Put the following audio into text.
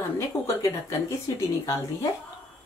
हमने कुकर के ढक्कन की सीटी निकाल दी है।